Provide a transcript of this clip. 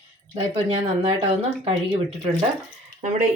ഇതാ ഞാൻ നന്നായിട്ടതൊന്ന് കഴുകി വിട്ടിട്ടുണ്ട്. നമ്മുടെ.